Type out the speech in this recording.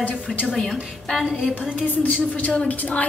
Fırçalayın. Ben patatesin dışını fırçalamak için ayrı